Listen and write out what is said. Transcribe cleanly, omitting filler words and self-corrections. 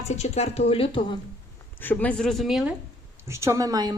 24 лютого, щоб ми зрозуміли, що ми маємо.